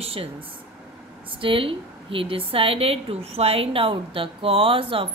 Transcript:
Still, he decided to find out the cause of